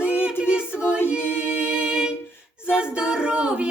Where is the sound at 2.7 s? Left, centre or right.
Centre.